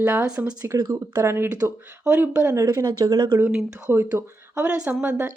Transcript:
ಎಲ್ಲ ಸಮಸ್ಯೆಗಳಿಗೂ ಉತ್ತರ ನೀಡಿತು. ಅವರಿಬ್ಬರ ನಡುವಿನ ಜಗಳಗಳು ನಿಂತು ಹೋಯಿತು. ಅವರ ಸಂಬಂಧ.